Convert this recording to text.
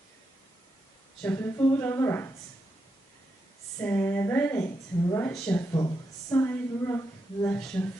Shuffling forward on the right. 7, 8, right shuffle, side rock, left shuffle.